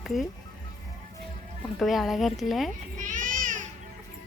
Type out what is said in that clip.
பார்க்கவே அழகாக இருக்குல்ல.